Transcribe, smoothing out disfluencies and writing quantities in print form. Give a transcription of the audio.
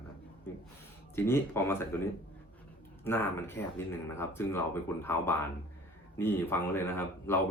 ทีนี้พอมาใส่ตัวนี้ หน้ามันแคบนิดนึงนะครับ ซึ่งเราเป็นคนเท้าบาน นี่ฟังไว้เลยนะครับ เรา